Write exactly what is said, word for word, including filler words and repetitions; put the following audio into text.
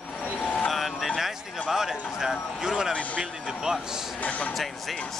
And the nice thing about it is that you're gonna be building the box that contains this.